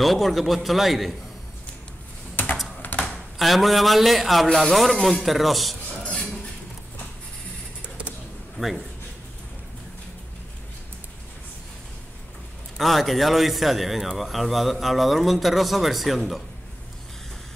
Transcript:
No, porque he puesto el aire. Vamos a llamarle Hablador Monterroso. Venga. Ah, que ya lo hice ayer. Venga, Hablador Monterroso versión 2.